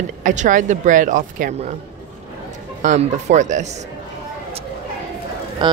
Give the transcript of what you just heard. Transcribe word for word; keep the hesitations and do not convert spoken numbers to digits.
I tried the bread off camera um, before this.